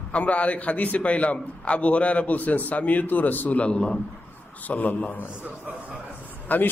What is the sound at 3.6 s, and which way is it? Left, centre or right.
A man's voice, left.